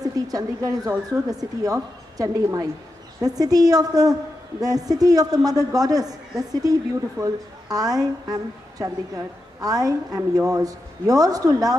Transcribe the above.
City Chandigarh is also the city of Chandi Mai, the city of the mother goddess, the city beautiful. I am Chandigarh. I am yours, yours to love.